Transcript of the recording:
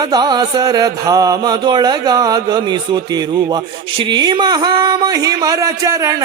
ದಾಸರ ಧಾಮದೊಳಗಾಗಮಿಸುತ್ತಿರುವ ಶ್ರೀ ಮಹಾಮಹಿಮರ ಚರಣ.